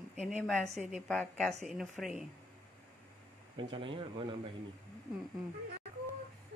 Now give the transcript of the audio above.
Ini masih dipakai in free. Rencananya mau nambah ini.